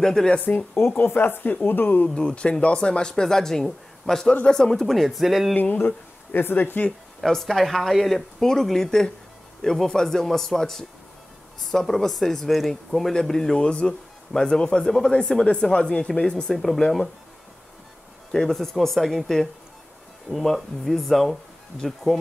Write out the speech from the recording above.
Dentro ele é assim, confesso que o do Shane Dawson é mais pesadinho, mas todos os dois são muito bonitos. Ele é lindo. Esse daqui é o Sky High, ele é puro glitter. Eu vou fazer uma swatch só pra vocês verem como ele é brilhoso. Mas eu vou fazer em cima desse rosinha aqui mesmo, sem problema. Que aí vocês conseguem ter uma visão de como